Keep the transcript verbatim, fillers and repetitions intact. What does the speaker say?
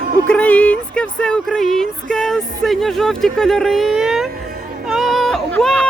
Українське, все українське, синьо-жовті кольори. А, вау!